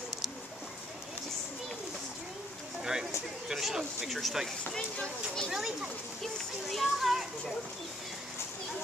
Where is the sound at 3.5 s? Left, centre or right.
Centre.